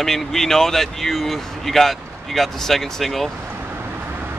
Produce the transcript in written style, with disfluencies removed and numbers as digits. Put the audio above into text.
I mean, we know that you got the second single.